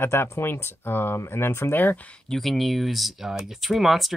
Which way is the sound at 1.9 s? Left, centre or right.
Left.